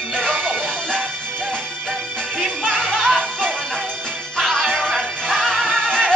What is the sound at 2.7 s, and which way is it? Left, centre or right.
Music, centre.